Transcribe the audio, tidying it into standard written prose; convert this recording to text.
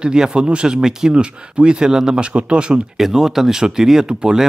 Διαφωνούσες με εκείνους που ήθελαν να μας σκοτώσουν, ενώ όταν η σωτηρία του πολέμου.